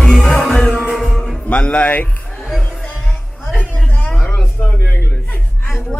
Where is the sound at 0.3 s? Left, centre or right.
Centre.